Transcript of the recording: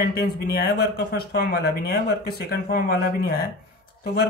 Sentence भी नहीं आया, वर्ब का फर्स्ट फॉर्म वाला भी नहीं आया, वर्ब के सेकंड फॉर्म वाला भी नहीं आया। तो वर्ब।